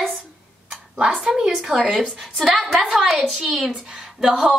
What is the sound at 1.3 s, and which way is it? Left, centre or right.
Speech, centre.